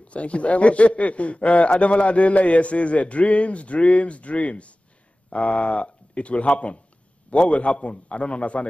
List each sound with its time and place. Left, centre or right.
0.1 s a man's voice: left